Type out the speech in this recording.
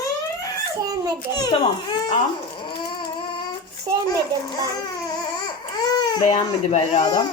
Sevmedim. Tamam. Al. Sevmedim ben. Beğenmedi Berra da.